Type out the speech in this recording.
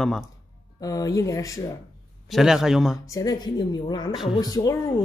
了吗？应该是。现在还有吗？现在肯定没有了。那我小时候。